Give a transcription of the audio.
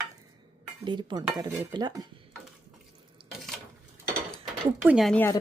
ഇവിടെ ഇരിപ്പുണ്ട് കറിവേപ്പില. ഉപ്പ് ഞാൻ ഈ അര